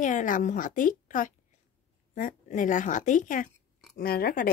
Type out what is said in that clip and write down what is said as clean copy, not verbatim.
làm họa tiết thôi. Đó, này là họa tiết ha, mà rất là đẹp.